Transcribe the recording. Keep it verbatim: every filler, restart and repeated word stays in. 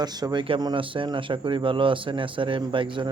সবাই কেমন আছেন? আশা করি ভালো আছেন। এস আর এম বাইক জোনের।